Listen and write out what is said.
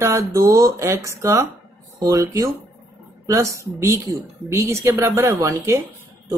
2x का whole cube plus b cube, b किसके बराबर है 1 के, तो।